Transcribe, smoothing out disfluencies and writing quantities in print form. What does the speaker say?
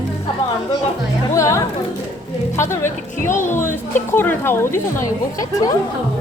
가방 안 들고 왔어. 뭐야? 다들 왜 이렇게 귀여운 스티커를 다 어디서 나 이거 세트야?